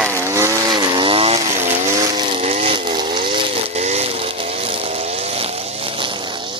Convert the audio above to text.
(no speech)